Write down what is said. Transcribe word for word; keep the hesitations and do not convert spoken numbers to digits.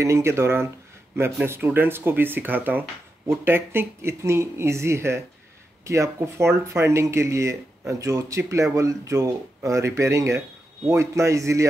Training के दौरान मैं अपने स्टूडेंट्स को भी सिखाता हूँ। वो टेक्निक इतनी इजी है कि आपको फॉल्ट फाइंडिंग के लिए जो चिप लेवल जो रिपेयरिंग है वो इतना इजीली।